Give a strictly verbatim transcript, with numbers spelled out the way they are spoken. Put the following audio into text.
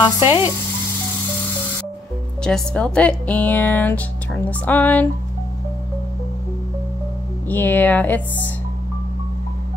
Faucet. Just filled it and turn this on. Yeah, it's